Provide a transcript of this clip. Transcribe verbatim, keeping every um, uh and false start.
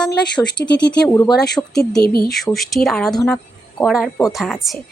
বাংলার ষষ্ঠী তিথিতে উর্বরা শক্তির দেবী ষষ্ঠীর আরাধনা করার প্রথা আছে।